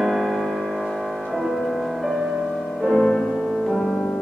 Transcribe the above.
(no speech)